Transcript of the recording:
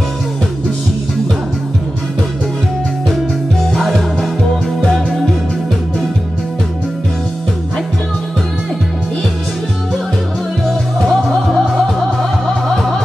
무심하게 바라본다면 한정을 잊어버려요.